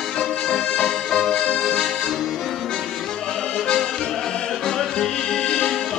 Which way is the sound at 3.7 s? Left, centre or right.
Centre.